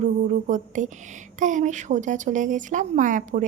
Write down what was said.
ঘুরু ঘুরু করতে। তাই আমি সোজা চলে গেছিলাম মায়াপুরে।